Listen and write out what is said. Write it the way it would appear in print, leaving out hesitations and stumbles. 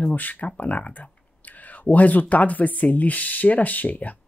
Não escapa nada. O resultado vai ser lixeira cheia.